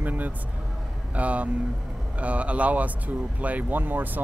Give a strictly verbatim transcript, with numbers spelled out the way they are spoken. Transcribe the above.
Minutes, um, uh, allow us to play one more song.